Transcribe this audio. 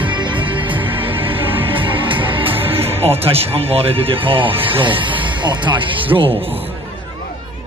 آتش همواره دئدی: پاک رخ، آتش رخ.